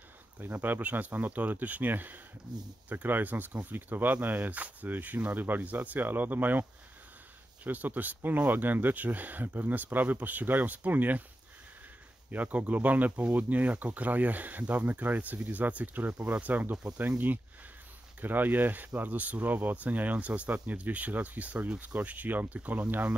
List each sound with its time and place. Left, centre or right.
0.4 s speech: right
7.6 s speech: right
12.3 s speech: right